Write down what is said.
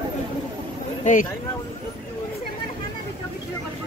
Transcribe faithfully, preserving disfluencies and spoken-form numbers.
ଏଇ।